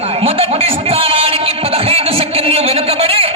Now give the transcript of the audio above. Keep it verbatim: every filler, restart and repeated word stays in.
మొదటి స్థానానికి పదహైదు సెకండ్లు వెనుకబడి.